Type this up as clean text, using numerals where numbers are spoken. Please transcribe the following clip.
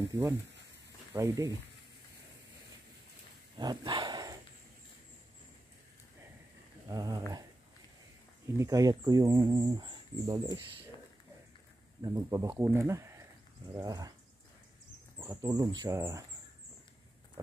21, Friday. At hinikayat ko yung iba guys na magpabakuna na para makatulong sa